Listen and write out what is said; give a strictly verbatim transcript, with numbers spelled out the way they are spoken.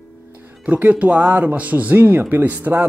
Porque tua arma sozinha pela estrada?